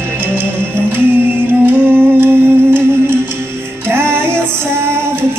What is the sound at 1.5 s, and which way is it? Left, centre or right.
Music, right.